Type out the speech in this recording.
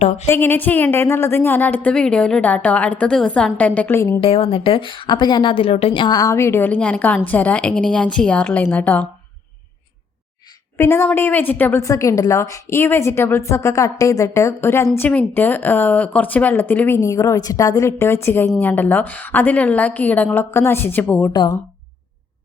എങ്ങനെ ചെയ്യണ്ടേന്നുള്ളത് ഞാൻ അടുത്ത വീഡിയോയിൽ ഇടാം കേട്ടോ. അടുത്ത ദിവസമാണ് കേട്ടോ എന്റെ ക്ലീനിങ് ഡേ വന്നിട്ട്. അപ്പോൾ ഞാൻ അതിലോട്ട് ആ വീഡിയോയിൽ ഞാൻ കാണിച്ചു തരാം എങ്ങനെ ഞാൻ ചെയ്യാറുള്ളതെന്ന് കേട്ടോ. പിന്നെ നമ്മുടെ ഈ വെജിറ്റബിൾസ് ഒക്കെ ഉണ്ടല്ലോ, ഈ വെജിറ്റബിൾസൊക്കെ കട്ട് ചെയ്തിട്ട് ഒരു 5 മിനിറ്റ് കുറച്ച് വെള്ളത്തിൽ വിനീഗർ ഒഴിച്ചിട്ട് അതിലിട്ട് വെച്ച് കഴിഞ്ഞാണ്ടല്ലോ അതിലുള്ള കീടങ്ങളൊക്കെ നശിച്ച് പോകും കേട്ടോ.